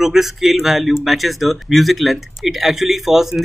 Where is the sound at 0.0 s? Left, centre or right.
Centre.